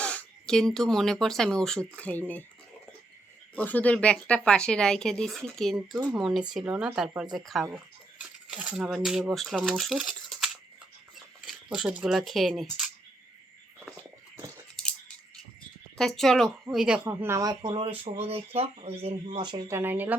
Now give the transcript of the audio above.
কিন্তু মনে পড়ছে আমি ওষুধ খাই নাই। ওষুধের ব্যাগটা পাশে রাইখে দিছি, কিন্তু মনে ছিল না তারপর যে খাবো। এখন আবার নিয়ে বসলাম ওষুধ, ওষুধগুলো খেয়ে নে। তাই চলো, ওই দেখো নামায় ফ্লোরে শুভ দেখা, ওই যে মশারি টানাই নিলাম।